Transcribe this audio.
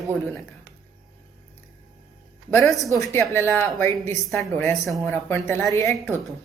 बोलू नका. बरंच गोष्टी आपल्याला वाईट दिसतात डोळ्यासमोर, आपण त्याला रिॲक्ट होतो.